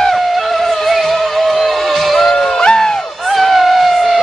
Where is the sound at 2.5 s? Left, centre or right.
Left.